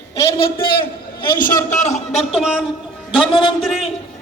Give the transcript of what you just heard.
এর মধ্যে এই সরকার বর্তমান ধর্মমন্ত্রী।